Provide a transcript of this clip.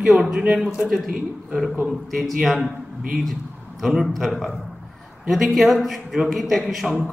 অর্জুনের মতো যদি ওরকম তেজিয়ান বীর ধনুর্ধর হন, যদি কেউ যোগী ত্যাগী।